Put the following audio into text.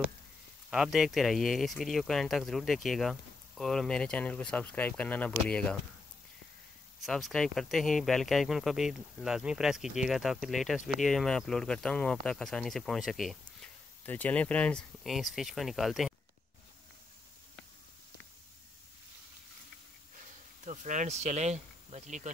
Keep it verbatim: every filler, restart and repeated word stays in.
आप देखते रहिए, इस वीडियो को एंड तक ज़रूर देखिएगा और मेरे चैनल को सब्सक्राइब करना ना भूलिएगा। सब्सक्राइब करते ही बेल के आइकन को भी लाजमी प्रेस कीजिएगा ताकि लेटेस्ट वीडियो जो मैं अपलोड करता हूँ वो आप तक आसानी से पहुँच सके। तो चलें फ्रेंड्स, इस फ़िश को निकालते हैं। तो फ्रेंड्स चलें मछली को।